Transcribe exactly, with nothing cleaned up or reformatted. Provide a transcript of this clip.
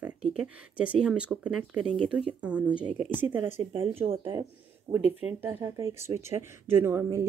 है, ठीक है। जैसे ही हम इसको कनेक्ट करेंगे तो ये ऑन हो जाएगा। इसी तरह से बेल जो होता है वो डिफरेंट तरह का एक स्विच है जो नॉर्मली।